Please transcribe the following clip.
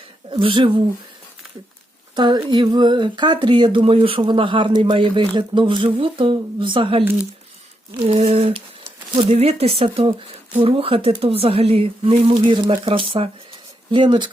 Вживу. Та і в кадрі, я думаю, що вона гарний має вигляд, але вживу то взагалі подивитися, то порухати, то взагалі неймовірна краса. Леночка.